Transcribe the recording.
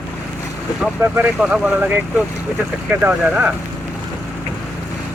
সব ব্যাপারে কথা বলা লাগে, একটু পিছিয়ে শিক্ষা দেওয়া যায় না?